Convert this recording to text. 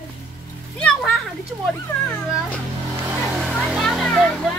Ihe nwa aha gị Chimaobi.